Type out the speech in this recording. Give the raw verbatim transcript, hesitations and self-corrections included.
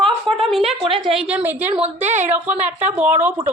সব কটা মিলে করেছে। এই যে মেঝের মধ্যে এরকম একটা বড় ফুটো।